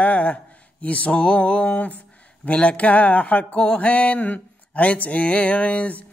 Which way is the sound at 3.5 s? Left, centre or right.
Left.